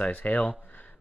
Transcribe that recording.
Size hail.